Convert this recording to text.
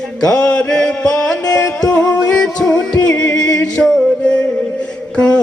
কার পানে তুই ছুটি সরে।